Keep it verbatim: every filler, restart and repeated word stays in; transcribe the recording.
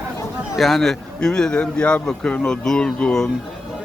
Yani ümit ederim Diyarbakır'ın o durgun,